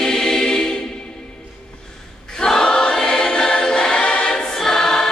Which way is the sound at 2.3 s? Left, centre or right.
Centre.